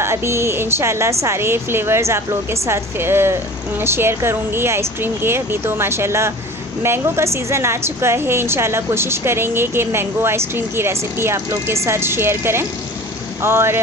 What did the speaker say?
अभी इंशाल्लाह सारे फ्लेवर्स आप लोगों के साथ शेयर करूँगी आइसक्रीम के। अभी तो माशाल्लाह मैंगो का सीज़न आ चुका है, इंशाल्लाह कोशिश करेंगे कि mango ice cream की रेसिपी आप लोग के साथ शेयर करें। और।